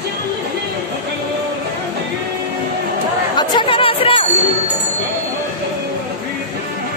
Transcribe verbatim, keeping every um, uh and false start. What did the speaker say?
अच्छा करो असरा।